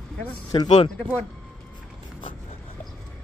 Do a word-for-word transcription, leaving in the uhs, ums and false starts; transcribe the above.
Siapa? Cellphone. Telepon.